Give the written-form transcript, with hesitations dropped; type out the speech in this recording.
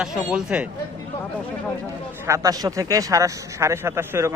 700 বলছে, 2700 থেকে 2750 এরকম।